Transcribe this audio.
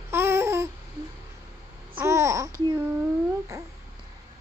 So cute.